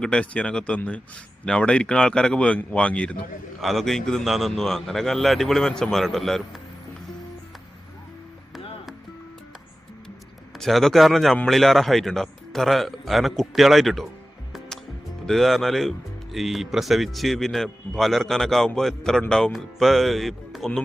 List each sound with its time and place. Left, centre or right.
0.0 s speech: centre
3.6 s speech: centre
10.6 s speech: centre
15.3 s speech: centre